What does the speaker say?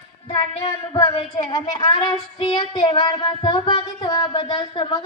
ધાન્ય અનુભવે છે અને આ રાષ્ટ્રીય તહેવારમાં સહભાગી થવા બદલ સમગ્ર.